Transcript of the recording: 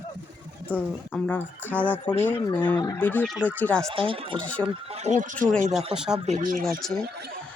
তো আমরা খাওয়া দাওয়া করে বেরিয়ে পড়েছি রাস্তায়। পজিশন প্রচুর, এই দেখো সব বেরিয়ে গেছে।